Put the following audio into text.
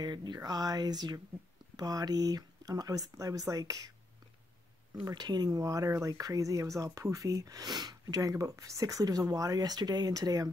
Your eyes, your body. I was like retaining water like crazy. I was all poofy. I drank about 6 liters of water yesterday, and today I'm